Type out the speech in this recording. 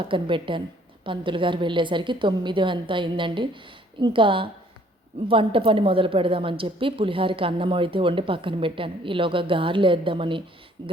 పక్కన పెట్టాను. పంతులు గారు వెళ్ళేసరికి 9 అంతా అయిందండి. ఇంకా వంట పని మొదలు పెడదామని చెప్పి పులిహోరకి అన్నం అయితే వండి పక్కన పెట్టాను. ఈలోగా గారెలు వేద్దామని.